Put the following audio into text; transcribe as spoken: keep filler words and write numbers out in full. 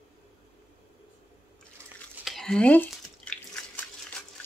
Okay.